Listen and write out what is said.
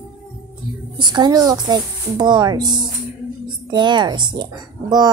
This kind of looks like bars. Stairs, yeah. Bars.